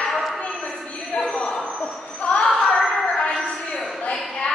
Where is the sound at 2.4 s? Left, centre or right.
Centre.